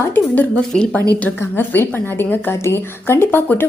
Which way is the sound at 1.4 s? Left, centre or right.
Left.